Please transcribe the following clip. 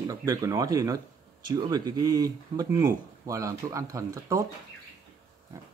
Đặc biệt của nó thì nó chữa về cái mất ngủ và làm thuốc an thần rất tốt.